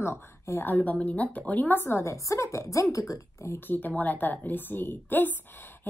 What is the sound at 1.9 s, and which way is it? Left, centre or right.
A woman's voice, left.